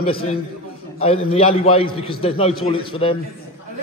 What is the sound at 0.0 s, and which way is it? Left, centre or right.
A man's voice, centre.